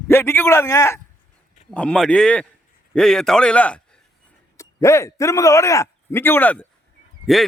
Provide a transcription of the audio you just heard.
ஏய் நிற்கக்கூடாதுங்க. அம்மாடி, ஏய் தவளையில, ஏய் திரும்புங்க, ஓடுங்க, நிற்கக்கூடாது. ஏய்.